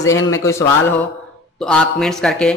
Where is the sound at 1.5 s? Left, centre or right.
Centre.